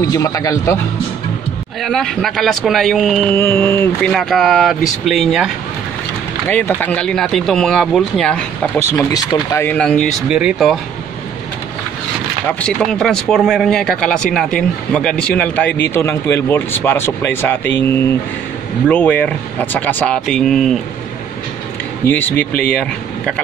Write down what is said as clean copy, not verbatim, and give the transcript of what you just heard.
Medyo matagal to. Ayan na, nakalas ko na yung pinaka-display niya. Ngayon tatanggalin natin itong mga bolt niya, tapos mag-install tayo ng USB rito. Tapos itong transformer niya ikakalasin natin. Mag-additional tayo dito ng 12 volts para supply sa ating blower at saka sa ating USB player.